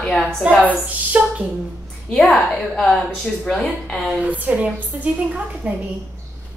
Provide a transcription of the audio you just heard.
Yeah, so that was shocking. Yeah, but she was brilliant, and That's really impressive. Do you think I could maybe?